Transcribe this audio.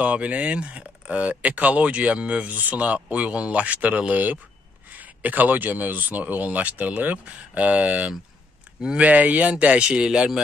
Avtomobilin ekologiya mövzusuna uyğunlaşdırılıb, müəyyən dəyişikliklər,